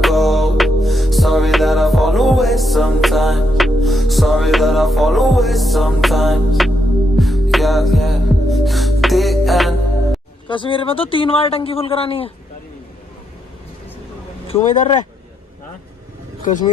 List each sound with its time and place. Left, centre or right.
0.0 s music: centre
10.5 s speech: centre
14.5 s speech: left
16.4 s speech: left